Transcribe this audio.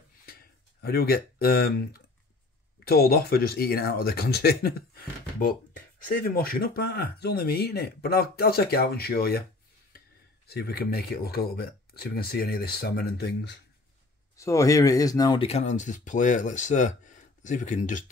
I do get told off for just eating it out of the container, but saving washing up, aren't I? It's only me eating it. But I'll take it out and show you. See if we can make it look a little bit. See if we can see any of this salmon and things. So here it is now, decanted onto this plate. Let's see if we can just